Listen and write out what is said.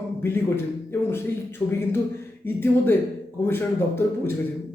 বিলি করছেন এবং সেই ছবি কিন্তু ইতিমধ্যে কমিশনের দপ্তরে পৌঁছে গেছে।